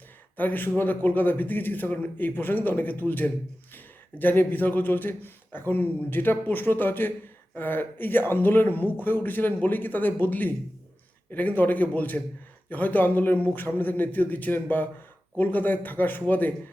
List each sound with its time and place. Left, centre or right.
0.3 s a man's voice: left